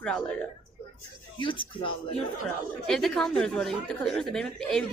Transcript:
Kuralları. Yurt kuralları. Yurt kuralları. Evde kalmıyoruz bu arada. Yurtta kalıyoruz da benim hep bir ev.